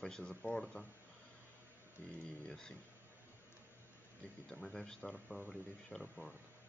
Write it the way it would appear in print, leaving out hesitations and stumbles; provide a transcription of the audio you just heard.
Fechas a porta e assim. E aqui também deve estar para abrir e fechar a porta.